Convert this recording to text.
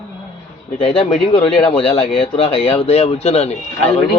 এটা মিটিং করলে এটা মজা লাগে, তোরা খাইয়া দাইয়া, বুঝছো না নি? কাইল মিটিং।